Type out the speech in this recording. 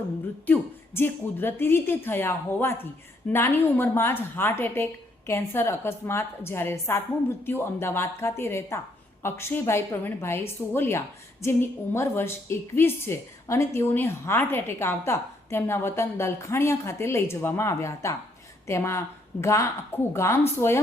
મૃત્યુ જે કુદરતી રીતે થયા હોવાથી નાની ઉંમરમાં જ heart attack, cancer, અકસ્માત. જ્યારે સાતમું મૃત્યુ અમદાવાદ ખાતે રહેતા અક્ષયભાઈ પ્રવીણભાઈ સોહલિયા, જેમની ઉંમર વર્ષ 21 છે અને તેઓને હાર્ટ એટેક આવતા તેમના વતન દલખાણિયા ખાતે લઈ જવામાં આવ્યા હતા. તેમાં આખું ગામ સ્વયં.